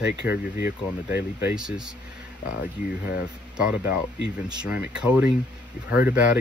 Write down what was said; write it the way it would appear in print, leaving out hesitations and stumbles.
Take care of your vehicle on a daily basis. You have thought about even ceramic coating. You've heard about it.